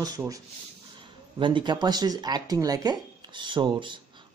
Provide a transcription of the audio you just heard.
Source. When the capacitor is acting like a source.